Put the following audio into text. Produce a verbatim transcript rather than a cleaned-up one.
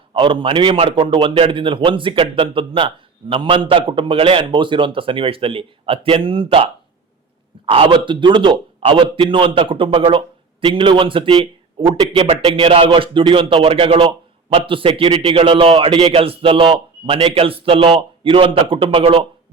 ಅವ್ರ ಮನವಿ ಮಾಡಿಕೊಂಡು ಒಂದೆರಡು ದಿನದಲ್ಲಿ ಹೊಂದಿಸಿ ಕಟ್ಟಿದಂಥದ್ನ ನಮ್ಮಂತ ಕುಟುಂಬಗಳೇ ಅನುಭವಿಸಿರುವಂತ ಸನ್ನಿವೇಶದಲ್ಲಿ ಅತ್ಯಂತ ಆವತ್ತು ದುಡಿದು ಅವತ್ತು ತಿನ್ನುವಂತ ಕುಟುಂಬಗಳು, ತಿಂಗಳು ಒಂದ್ಸತಿ ಊಟಕ್ಕೆ ಬಟ್ಟೆಗೆ ನೇರ ಆಗುವಷ್ಟು ದುಡಿಯುವಂತ ವರ್ಗಗಳು ಮತ್ತು ಸೆಕ್ಯೂರಿಟಿಗಳಲ್ಲೋ, ಅಡಿಗೆ ಕೆಲಸದಲ್ಲೋ, ಮನೆ ಕೆಲಸದಲ್ಲೋ ಇರುವಂತ ಕುಟುಂಬಗಳು.